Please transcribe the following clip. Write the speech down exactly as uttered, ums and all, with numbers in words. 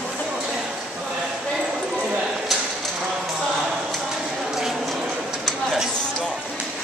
Stop.